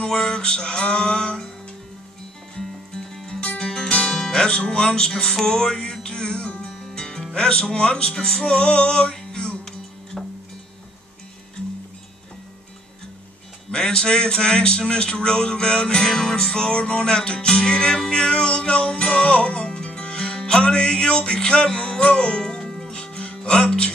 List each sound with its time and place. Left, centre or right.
0.0 s music: centre
2.5 s music: centre
7.3 s speech: centre
8.1 s music: centre
10.1 s music: centre
13.7 s speech: centre
22.4 s music: centre
22.8 s music: left